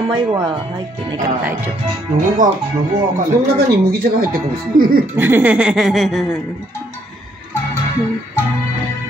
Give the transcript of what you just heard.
卵は入ってないから大丈夫。ロゴがわかんない。その中に麦茶が入ってるかもしれない。